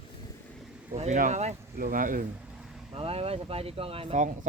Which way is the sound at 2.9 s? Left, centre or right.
Right.